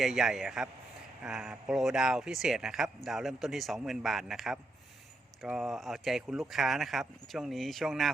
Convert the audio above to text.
ใหญ่ๆอะครับ โปรดาวน์พิเศษนะครับ ดาวน์เริ่มต้นที่ 20,000 บาทนะครับ ก็เอาใจคุณลูกค้านะครับ ช่วงนี้ช่วงหน้า